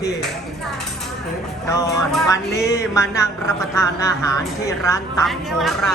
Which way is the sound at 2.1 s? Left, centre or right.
Centre.